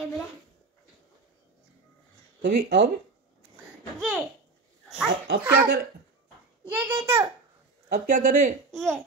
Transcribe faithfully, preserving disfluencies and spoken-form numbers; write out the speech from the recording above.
कभी अब ये अब, अब क्या करें? ये दे दो। अब क्या करें? ये।